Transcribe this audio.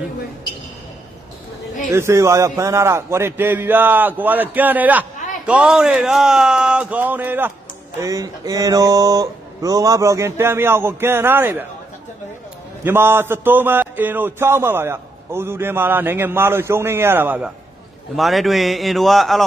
အေးစေးပါဗျဖမ်းထားတာကိုတဲ့တဲပြီဗျာကိုကလည်းကန်တယ်ဗျကောင်းတယ်ဗျာကောင်းတယ်ဗျအင်ဒိုဘရိုမာဘလော့ကင်တမ်းမြောက်ကိုကန်ထားတယ်ဗျမြန်မာ73မှတ်အင်ဒို6မှတ်ပါဗျအုပ်စုတွင်မှာလားနိုင်ငံမာလို့ရှုံးနေခဲ့ရတာပါဗျမြန်မာနဲ့တွင်အင်ဒိုကအဲ့လောက်။